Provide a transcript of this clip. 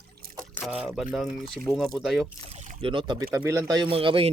Bandang Sibonga po tayo. Yun o, tabi-tabi lang tayo mga kabay.